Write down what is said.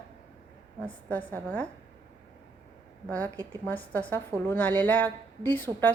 मस्त असा बघा, बघा किती मस्त असा फुलून आलेला आहे, अगदी सुटा.